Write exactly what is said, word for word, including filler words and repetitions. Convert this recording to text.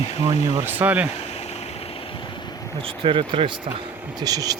В універсалі за чотири тисячі триста, дві тисячі.